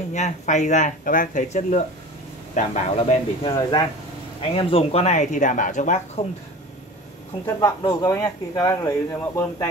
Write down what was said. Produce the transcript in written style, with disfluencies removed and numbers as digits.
Nha, phay ra các bác thấy chất lượng, đảm bảo là bền bỉ theo thời gian. Anh em dùng con này thì đảm bảo cho bác không thất vọng đâu các bác nhé. Khi các bác lấy cái mẫu bơm tay.